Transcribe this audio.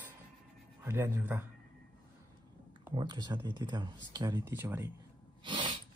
Halian chúng ta. What cho sao thì tiếp theo scary teacher.